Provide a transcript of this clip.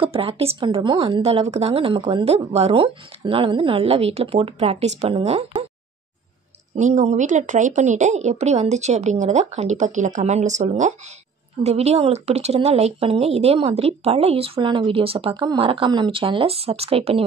Practice பண்ணுறோமோ அந்த அளவுக்கு தாங்க நமக்கு வந்து வரும். அதனால் வந்து நல்லா வீட்டில் போட்டு ப்ராக்டிஸ் பண்ணுங்கள். நீங்கள் உங்கள் வீட்டில் ட்ரை பண்ணிவிட்டு எப்படி வந்துச்சு அப்படிங்கிறத கண்டிப்பாக கீழே கமெண்டில் சொல்லுங்கள். இந்த வீடியோ உங்களுக்கு பிடிச்சிருந்தால் லைக் பண்ணுங்கள். இதே மாதிரி பல யூஸ்ஃபுல்லான வீடியோஸை பார்க்க மறக்காமல் நம்ம சேனலை சப்ஸ்கிரைப் பண்ணி.